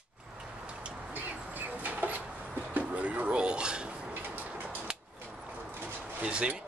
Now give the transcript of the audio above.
Ready to roll. Can you see me?